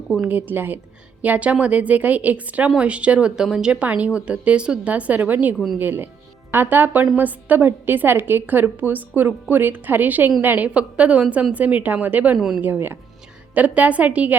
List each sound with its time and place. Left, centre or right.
0.3 s a woman's voice: right